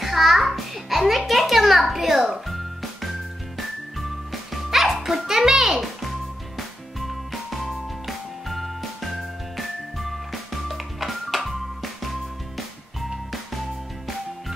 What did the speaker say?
Car and the Geckomobile. Let's put them in.